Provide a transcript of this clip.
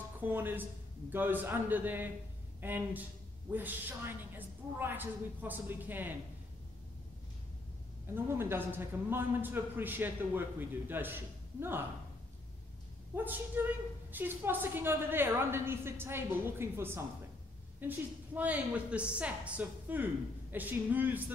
Corners, goes under there, and we're shining as bright as we possibly can. And the woman doesn't take a moment to appreciate the work we do, does she? No. What's she doing? She's fossicking over there underneath the table looking for something. And she's playing with the sacks of food as she moves them.